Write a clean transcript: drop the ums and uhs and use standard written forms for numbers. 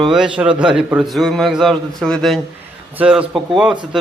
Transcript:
Вечора, далі працюємо, як завжди, цілий день. Це розпакував, це те.